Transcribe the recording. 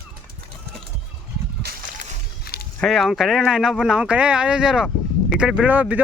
ಹೇ, ಅವ್ನ ಕಡೆ ಇನ್ನೊಬ್ಬ ಅವ್ನ ಕಡೆ ಆಯೋಜರು ಈ ಕಡೆ ಬೀಳೋ ಬಿದ್ದು.